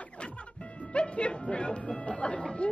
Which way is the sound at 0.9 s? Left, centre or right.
Left.